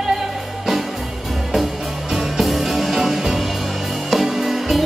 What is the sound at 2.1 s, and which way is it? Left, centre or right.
Music, centre.